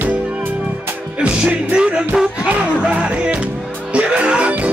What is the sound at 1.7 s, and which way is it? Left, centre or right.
Music, right.